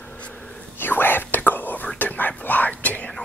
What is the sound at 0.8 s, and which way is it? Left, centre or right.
Whispering, left.